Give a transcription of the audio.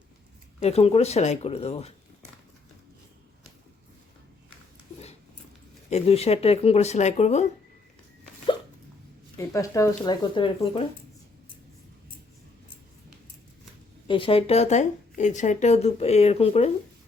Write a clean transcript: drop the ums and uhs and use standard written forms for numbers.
এরকম করে সেলাই করে দেবো। এই দুই সাইডটা এরকম করে সেলাই করব। এই পাশটাও সেলাই করতে হবে এরকম করে, এই সাইডটাও তাই, এই সাইডটাও এরকম করে।